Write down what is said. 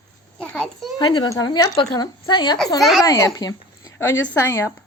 Ya hadi. Hadi bakalım, yap bakalım. Sen yap, sonra ben yapayım. Önce sen yap.